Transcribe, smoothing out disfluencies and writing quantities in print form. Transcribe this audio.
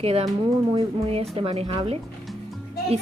Queda muy, muy, muy manejable. Y